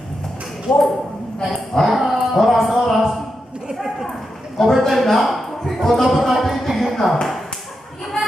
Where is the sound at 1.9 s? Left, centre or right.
Centre.